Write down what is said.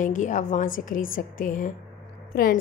आप वहाँ से ख़रीद सकते हैं। फ्रेंड्स।